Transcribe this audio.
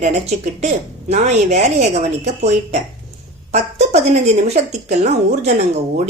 நினைச்சுக்கிட்டு நான் என் வேலையை கவனிக்க போயிட்டேன். 10-15 நிமிஷத்துக்கெல்லாம் ஊர் ஜனங்க ஓடி.